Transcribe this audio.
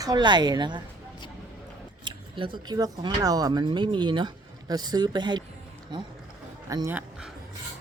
เท่าไหร่นะคะ แล้วก็คิดว่าของเราอ่ะ มันไม่มีเนาะเราซื้อไปให้เนาะอันเนี้ย